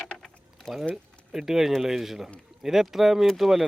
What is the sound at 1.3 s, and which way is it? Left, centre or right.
Speech, centre.